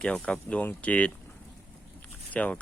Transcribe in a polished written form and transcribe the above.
เกี่ยวกับดวงจิต เกี่ยว